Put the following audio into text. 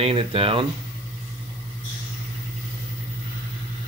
Laying it down.